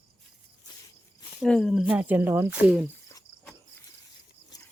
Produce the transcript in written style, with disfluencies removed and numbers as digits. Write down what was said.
เออ มันน่าจะร้อนเกิน